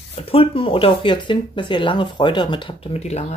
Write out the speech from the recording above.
Tulpen oder auch Hyazinthen, dass ihr lange Freude damit habt, damit die lange